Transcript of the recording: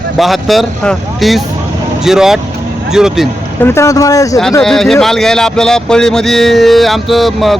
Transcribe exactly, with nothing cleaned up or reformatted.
बहात्तर हा. तीस झिरो आठ झिरो तीन. तर मित्रांनो, तुम्हाला आणि हे माल घ्यायला आपल्याला पळीमध्ये आमचं म-